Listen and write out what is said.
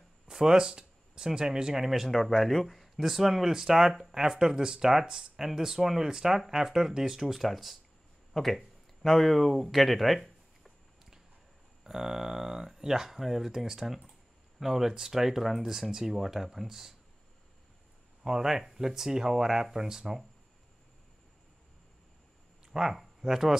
first, since I'm using animation.value. This one will start after this starts, and this one will start after these two starts. Okay, now you get it, right? Yeah, everything is done. Now let's try to run this and see what happens. All right, let's see how our app runs now. Wow, that was